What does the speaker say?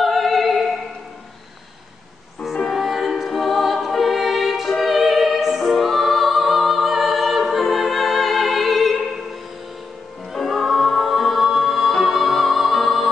Sento che ci salve.